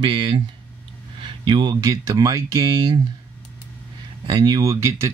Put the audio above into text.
Band, you will get the mic gain, and you will get the